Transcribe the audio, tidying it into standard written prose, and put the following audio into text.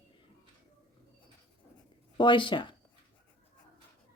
পয়সা।